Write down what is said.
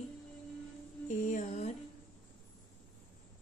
A R.